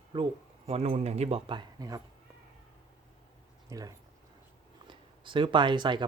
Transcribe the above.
ลูกหัวนูนอย่างที่บอกไปนะครับ นี่เลย ซื้อไปใส่กับ